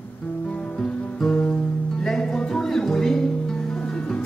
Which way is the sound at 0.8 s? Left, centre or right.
Centre.